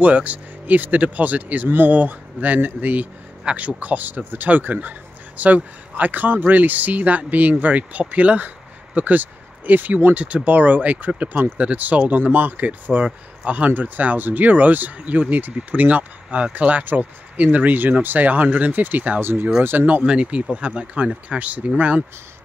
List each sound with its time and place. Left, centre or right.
0.0 s speech: right
10.1 s speech: right
19.6 s speech: right
20.1 s speech: right